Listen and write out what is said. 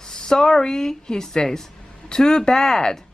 Sorry, he says. Too bad.